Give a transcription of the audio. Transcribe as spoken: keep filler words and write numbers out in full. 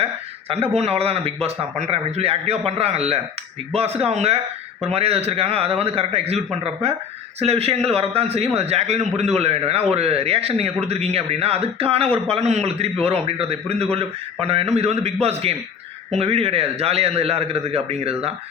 சண்டை போடணும், அவ்வளோதான், நான் பிக் பாஸ் தான் பண்ணுறேன் அப்படின்னு சொல்லி ஆக்டிவாக பண்ணுறாங்கல்ல. பிக் பாஸுக்கு அவங்க ஒரு மரியாதை வச்சுருக்காங்க. அதை வந்து கரெக்டாக எக்ஸிக்யூட் பண்ணுறப்ப சில விஷயங்கள் வரத்தான் செய்யும். அதை ஜாக்லினும் புரிந்து கொள்ள வேண்டும். ஏன்னா ஒரு ரியாக்ஷன் நீங்கள் கொடுத்துருக்கீங்க அப்படின்னா அதுக்கான ஒரு பலனும் உங்களுக்கு திருப்பி வரும் அப்படின்றதை புரிந்து கொண்டு பண்ண வேண்டும். இது வந்து Bigg Boss game, உங்கள் வீடு கிடையாது. ஜாலியாக இருந்து எல்லாம் இருக்கிறதுக்கு அப்படிங்கிறது தான்.